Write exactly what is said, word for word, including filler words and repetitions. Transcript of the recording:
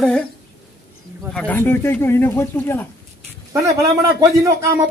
આ ગાંડો થઈ ગયો, એને ગોતતું પેલા. તને ભલામણા કોજીનો કામ.